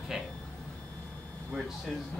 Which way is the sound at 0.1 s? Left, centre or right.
Centre.